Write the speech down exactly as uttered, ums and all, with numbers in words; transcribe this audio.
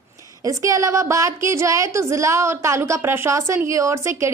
इसके अलावा बात की जाए तो जिला और तालुका प्रशासन की ओर से।